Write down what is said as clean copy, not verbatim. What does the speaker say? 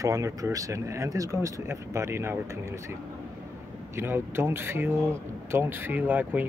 Stronger person, and this goes to everybody in our community. You know, don't feel like when